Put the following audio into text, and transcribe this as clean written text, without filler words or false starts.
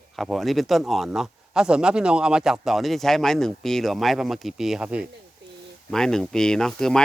ครับผมอันนี้เป็นต้นอ่อนเนาะถ้าส่วนมากพี่นงเอามาจากต่อนี่จะใช้ไม้1 ปีหรือไม้ประมาณกี่ปีครับพี่ 1 ปี ไม้1 ปีเนาะคือไม้